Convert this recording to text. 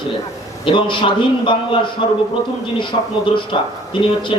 এবং স্বাধীন বাংলার সর্বপ্রথম যিনি স্বপ্নদ্রষ্টা তিনি হচ্ছেন।